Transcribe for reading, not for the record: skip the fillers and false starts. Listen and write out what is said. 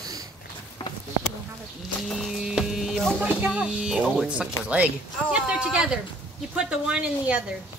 Oh my gosh. Oh, it's stuck to his leg. Yep, they're together. You put the one in the other.